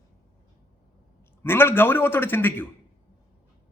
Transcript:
നിങ്ങൾ ഗൗരവത്തോടെ ചിന്തിക്കൂ.